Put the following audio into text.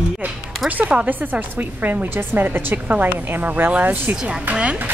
First of all, this is our sweet friend we just met at the Chick-fil-A in Amarillo. This is Jacqueline.